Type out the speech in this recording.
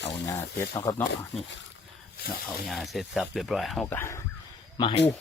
เอาหญ้าเสร็จเนาะครับเนาะ นี่เนาะ เอาหญ้าเสร็จสรรพเรียบร้อย เฮาก็มาให้